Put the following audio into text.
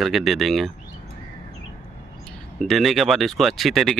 करके दे देंगे। देने के बाद इसको अच्छी तरीके।